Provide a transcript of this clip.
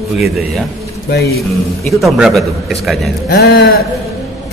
Begitu ya. Baik. Itu tahun berapa tuh SK-nya itu?